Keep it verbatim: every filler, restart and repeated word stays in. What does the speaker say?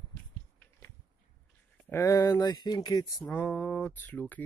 And I think it's not looking.